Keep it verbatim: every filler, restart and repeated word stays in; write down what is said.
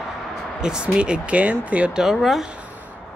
It's me again, Theodora.